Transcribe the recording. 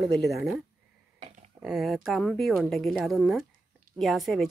വലുതാണ്. കമ്പി ഉണ്ടെങ്കിൽ അതൊന്ന് ഗ്യാസേ വെച്ച്.